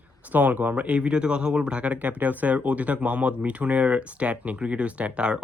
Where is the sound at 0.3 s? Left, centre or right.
Right.